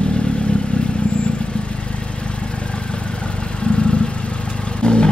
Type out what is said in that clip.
(no speech)